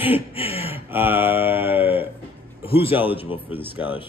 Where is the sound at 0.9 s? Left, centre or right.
Centre.